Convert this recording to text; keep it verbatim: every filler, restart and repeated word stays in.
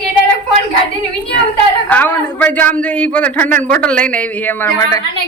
Direct phone કાઢીને video ઉતારે. આવો ને ભાઈ, જો આમ જો, ઈ પોતે ઠંડાની બોટલ લઈને આવી છે અમારા માટે. આને.